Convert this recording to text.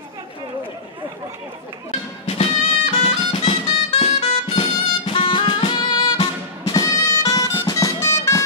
(no speech)